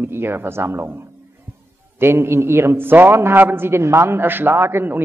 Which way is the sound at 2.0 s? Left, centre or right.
Right.